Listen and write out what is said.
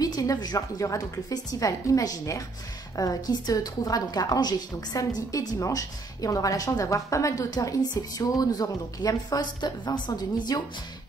8 et 9 juin, il y aura donc le festival Imaginaire qui se trouvera donc à Angers, donc samedi et dimanche. Et on aura la chance d'avoir pas mal d'auteurs Inceptio. Nous aurons donc Liam Fost, Vincent Denisio,